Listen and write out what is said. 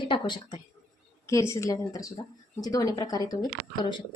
टाकू शकताय खीर शिजल्यानंतर सुद्धा, म्हणजे दोन्ही प्रकारे तुम्ही करू शकता.